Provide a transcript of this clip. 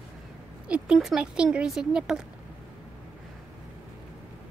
It thinks my finger is a nipple.